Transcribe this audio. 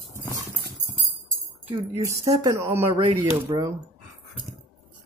Dude, you're stepping on my radio, bro.